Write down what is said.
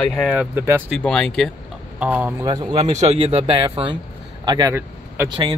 I have the Bestie blanket. Let me show you the bathroom. I got a change.